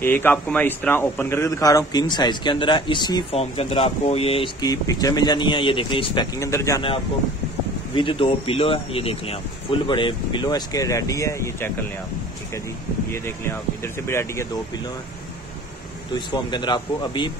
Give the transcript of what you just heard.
एक आपको मैं इस तरह ओपन करके दिखा रहा हूँ, किंग साइज के अंदर है। इसी फॉर्म के अंदर आपको ये इसकी पिक्चर मिल जानी है। ये देख लें, इस पैकिंग के अंदर जाना है आपको, विद 2 पिलो है। ये देख लें आप, फुल बड़े पिलो है इसके, रेडी है। ये चेक कर लें आप, ठीक है जी। ये देख लें आप, इधर से भी रेडी है, 2 पिलो है। तो इस फॉर्म के अंदर आपको अभी